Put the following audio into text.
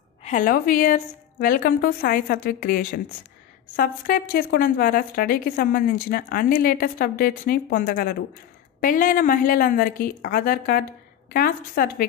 Hello viewers, welcome to Sai Satvik Creations. Subscribe చేసుకోవడం ద్వారా స్టడీకి సంబంధించిన అన్ని లేటెస్ట్ అప్డేట్స్ని పొందగలరు. పెళ్ళైన మహిళలందరికీ ఆధార్ card, caste certificate.